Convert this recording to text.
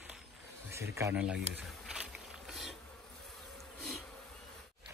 यसरी काट्न लागेको छ।